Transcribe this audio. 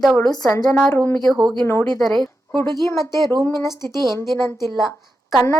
ಇದ್ದವಳು ಸಂಜನಾ ರೂಮಿಗೆ ಹೋಗಿ ನೋಡಿದರೆ ಹುಡುಗಿ ಮತ್ತೆ ರೂಮಿನ ಸ್ಥಿತಿ ಎಂದಿನಂತಿಲ್ಲ. ಕನ್ನಡ.